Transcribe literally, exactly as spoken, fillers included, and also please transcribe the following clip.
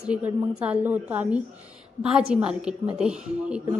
दुसरीकडे मग चाललो होतो आम्ही भाजी मार्केटमध्ये. इकडं.